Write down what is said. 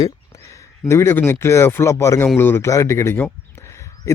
இந்த வீடியோ கொஞ்சம் ஃபுல்லாக பாருங்கள், உங்களுக்கு ஒரு கிளாரிட்டி கிடைக்கும்.